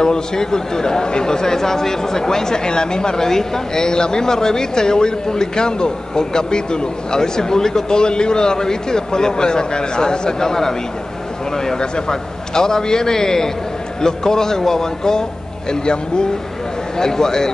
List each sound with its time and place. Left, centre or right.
0.0 s speech: centre